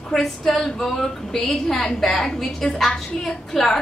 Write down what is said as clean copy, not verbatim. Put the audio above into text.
Crystal work beige handbag, which is actually a clutch.